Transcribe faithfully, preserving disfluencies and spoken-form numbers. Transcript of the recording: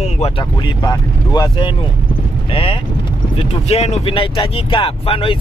Mungu atakulipa dua zenu, eh? Vitu vyenu vinahitajika. Mfano hizi.